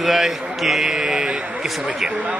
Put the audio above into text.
Que se requieren.